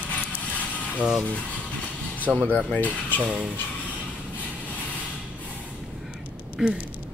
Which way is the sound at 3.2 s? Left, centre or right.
Centre.